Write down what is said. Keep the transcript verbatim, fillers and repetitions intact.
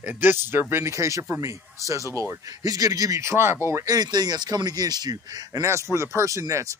And this is their vindication for me, says the Lord. He's gonna give you triumph over anything that's coming against you. And that's for the person that's